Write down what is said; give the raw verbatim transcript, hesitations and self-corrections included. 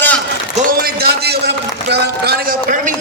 గోవుని జాతీయ ప్రా- ప్రాణిగా ప్రకటించారు.